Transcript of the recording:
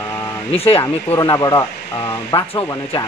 निश्चय हामी कोरोनाबाट बाँच्छौँ भन्ने चाहिँ।